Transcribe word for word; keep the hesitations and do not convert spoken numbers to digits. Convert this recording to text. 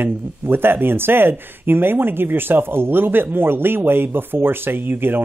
And with that being said, you may want to give yourself a little bit more leeway before, say, you get on.